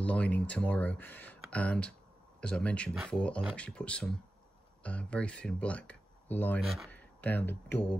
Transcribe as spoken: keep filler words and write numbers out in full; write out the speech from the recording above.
Lining tomorrow, and as I mentioned before, I'll actually put some uh, very thin black liner down the door.